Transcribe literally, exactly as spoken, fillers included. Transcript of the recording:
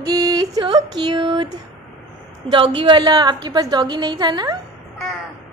So cute doggy वाला। आपके पास doggy नहीं था ना?